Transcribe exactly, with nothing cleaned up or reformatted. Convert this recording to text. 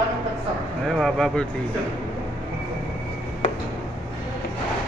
Ayun, mga bubble tea.